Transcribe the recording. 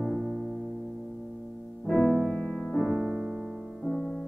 (no speech)